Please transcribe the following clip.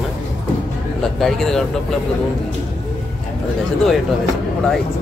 അല്ല, കഴിക്കുന്നത് കണ്ടപ്പോൾ നമുക്ക് തോന്നുന്നു അത് വിശന്ന് പോയിട്ടോ, വിശപ്പ് കൂടായി.